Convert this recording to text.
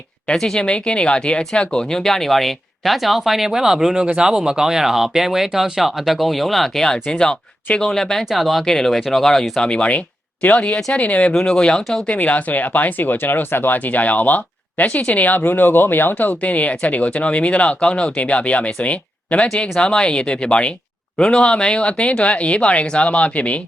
Decision making တွေကဒီအချက်ကိုညွှန်ပြနေပါတယ်။ဒါကြောင့် final ပွဲမှာ Bruno ကစားပုံမကောင်းရတာဟာပြိုင်ပွဲတောက်လျှောက်အသက်ကုန်ရုန်းလာခဲ့ရခြင်းကြောင့်ခြေကုန်လက်ပန်းကျသွားခဲ့တယ်လို့ပဲကျွန်တော်ကတော့ယူဆမိပါတယ်။ဒီတော့ဒီအချက်တွေနဲ့ပဲ Bruno ကိုရောင်းထုတ်သင့်ပြီလားဆိုတဲ့အပိုင်းဆီကိုကျွန်တော်တို့ဆက်သွားကြည့်ကြရအောင်ပါ။လက်ရှိချိန်တွေက Bruno ကိုမရောင်းထုတ်သင့်တဲ့အချက်တွေကိုကျွန်တော်မြင်မိသလောက်ကောက်နှုတ်တင်ပြပေးရမယ်ဆိုရင်နံပါတ်1ကစားသမားရဲ့အရည်အသွေးဖြစ်ပါတယ်။ Bruno ဟာမန်ယူအသင်းအတွက်အရေးပါတဲ့ကစားသမားဖြစ်ပြီး